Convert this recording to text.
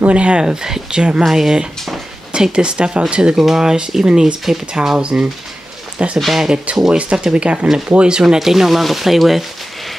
I'm gonna have Jeremiah take this stuff out to the garage, even these paper towels, and that's a bag of toys, stuff that we got from the boys' room that they no longer play with.